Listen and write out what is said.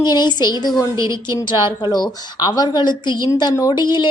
செய்து கொண்டிருக்கின்றார்களோ அவர்களுக்கு இந்த நொடியிலே.